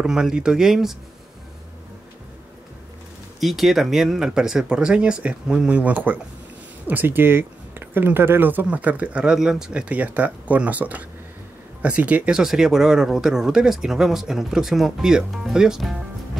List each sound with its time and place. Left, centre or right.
0.0 s speech: centre
3.3 s speech: centre
12.4 s speech: centre